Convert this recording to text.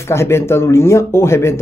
Ficar arrebentando linha ou arrebentando.